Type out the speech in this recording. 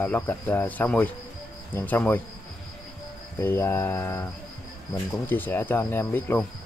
Lót gạch 60 x 60. Thì mình cũng chia sẻ cho anh em biết luôn.